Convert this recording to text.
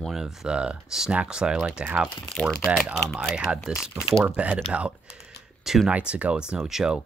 One of the snacks that I like to have before bed. I had this before bed about 2 nights ago. It's no joke.